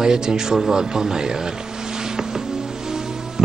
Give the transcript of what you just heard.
Հետ ինչ-որ վատ բան ա եղել։